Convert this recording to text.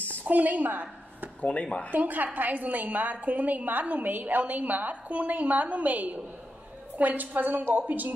Com o Neymar. Com o Neymar. Tem um cartaz do Neymar com o Neymar no meio. É o Neymar com o Neymar no meio. Com ele, tipo, fazendo um golpe de